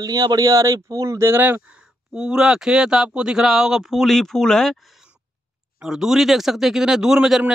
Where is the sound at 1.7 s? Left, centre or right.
Centre.